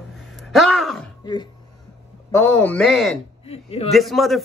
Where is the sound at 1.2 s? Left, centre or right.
Centre.